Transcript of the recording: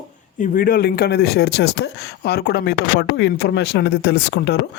ఈ video link అనేది share చేస్తే వారు కూడా మీతో పాటు ఈ ఇన్ఫర్మేషన్ అనేది తెలుసుకుంటారు.